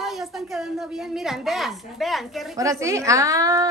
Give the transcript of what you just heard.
Ya están quedando bien. Miren, vean, vean, qué rico. Ahora sí. Ah.